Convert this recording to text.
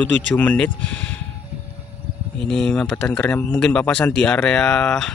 7 menit. Ini Mabatan karena mungkin papasan di area.